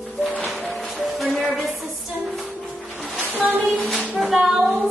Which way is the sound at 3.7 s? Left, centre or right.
Centre.